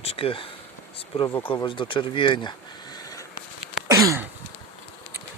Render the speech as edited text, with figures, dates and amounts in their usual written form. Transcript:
Troszeczkę sprowokować do czerwienia.